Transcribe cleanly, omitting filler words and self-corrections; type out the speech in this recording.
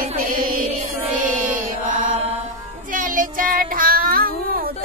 तेरी सेवा। जल चढ़ाऊं।